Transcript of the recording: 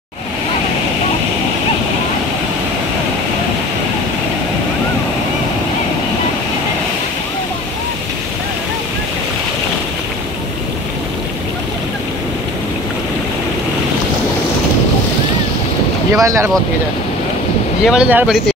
ये वाली लहर बहुत तेज है, ये वाली लहर बड़ी तेज।